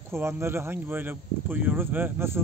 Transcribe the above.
Kovanları hangi boyayla boyuyoruz ve nasıl